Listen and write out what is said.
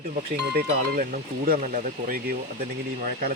പക്ഷേ ഇങ്ങോട്ടേക്ക് ആളുകളുടെ എണ്ണം കൂടുക എന്നല്ലാതെ കുറയുകയോ അതല്ലെങ്കിൽ ഈ മഴക്കാലത്ത്.